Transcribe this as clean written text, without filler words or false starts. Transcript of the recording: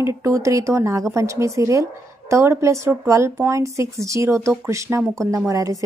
23తో Nag Panchami serial, third ప్లేస్లో 12.60తో కృష్ణ ముకుంద మురారి.